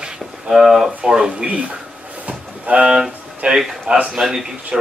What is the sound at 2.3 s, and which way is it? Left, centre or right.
Music, right.